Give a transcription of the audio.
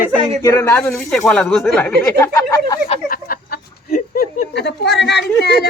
किरण अजून विषय खोलात घुसू लागले. आता पोरं गाडीत नाही आले.